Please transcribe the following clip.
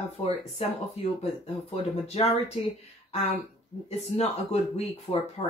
for some of you, but for the majority, it's not a good week for